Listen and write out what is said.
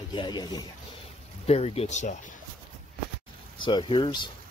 Yeah. Very good stuff. So here's